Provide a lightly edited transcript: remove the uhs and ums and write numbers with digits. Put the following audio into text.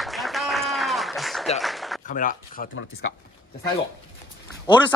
やったー。よし、じゃあカメラ変わってもらっていいですか。じゃあ最後。オールスタ